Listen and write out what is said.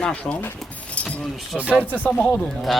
Naszą. No już trzeba. Serce samochodu. No.